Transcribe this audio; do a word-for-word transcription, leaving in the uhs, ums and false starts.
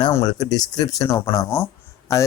உங்களுக்கு description open ஆகும். அது.